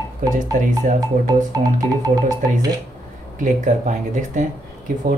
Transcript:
कुछ इस तरीके से आप फ़ोटोज़, फ़ोन की भी फ़ोटो इस तरीके से क्लिक कर पाएंगे। देखते हैं कि फ़ोटो।